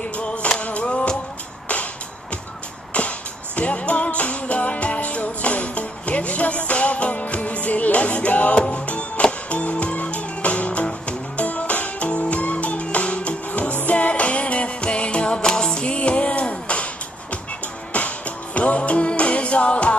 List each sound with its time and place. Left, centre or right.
0.2 s music: left
2.9 s music: left
15.4 s music: centre
15.7 s music: left
17.9 s music: left